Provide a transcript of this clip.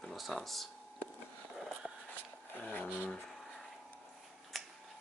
Någonstans.